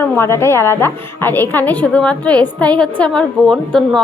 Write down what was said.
মজাটাই আলাদা। আর এখানে শুধুমাত্র স্থায়ী হচ্ছে আমার বোন, তো।